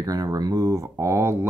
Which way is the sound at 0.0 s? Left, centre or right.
Right.